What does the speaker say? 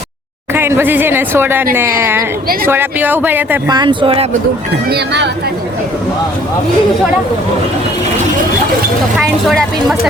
ખાઈને પછી છે ને સોડા ને સોડા પીવા ઉભા રહ્યા હતા, પાન સોડા બધું. સોડા તો ખાઈને સોડા પીને મસ્ત.